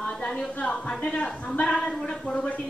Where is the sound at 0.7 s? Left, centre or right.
Left.